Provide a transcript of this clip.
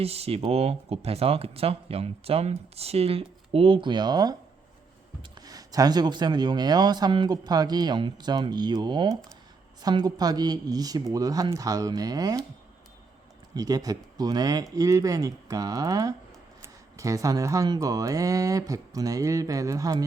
75 곱해서, 그쵸? 0.75고요. 자연수의 곱셈을 이용해요. 3 곱하기 0.25, 3 곱하기 25를 한 다음에 이게 100분의 1배니까 계산을 한 거에 100분의 1배를 하면.